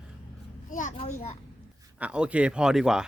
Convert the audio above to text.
อยากเอาอีกอะ อ่ะโอเค พอดีกว่า